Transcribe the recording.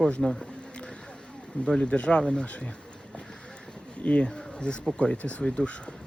Кожного, долі держави нашої і заспокоїти свою душу.